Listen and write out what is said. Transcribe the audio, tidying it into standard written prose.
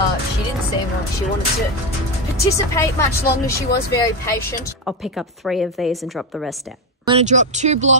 She didn't seem like she wanted to participate much longer. She was very patient. I'll pick up 3 of these and drop the rest out. I'm going to drop 2 blocks.